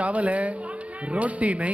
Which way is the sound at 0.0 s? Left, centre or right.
Right.